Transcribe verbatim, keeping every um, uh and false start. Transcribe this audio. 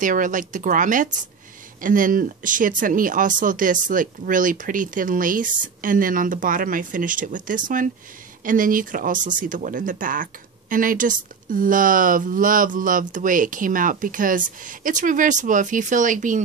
They were like the grommets. And then she had sent me also this like really pretty thin lace. And then on the bottom I finished it with this one. And then you could also see the one in the back. And I just love, love, love the way it came out because it's reversible. If you feel like being